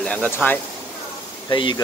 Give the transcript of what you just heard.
两个菜，配一个。